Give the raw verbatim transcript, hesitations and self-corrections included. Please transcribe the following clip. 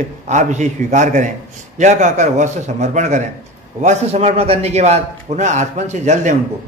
आप इसे स्वीकार करें। यह कहकर वस्त्र समर्पण करें। वस्त्र समर्पण करने के बाद पुनः आचमन से जल दें उनको।